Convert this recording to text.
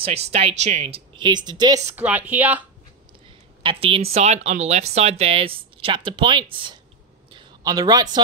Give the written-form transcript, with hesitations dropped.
So stay tuned. Here's the disc right here. At the inside, on the left side, there's chapter points. On the right side,